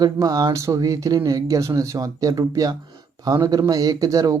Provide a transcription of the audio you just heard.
820થી લઈને 1176 રૂપિયા, ભાવનગરમાં 1000.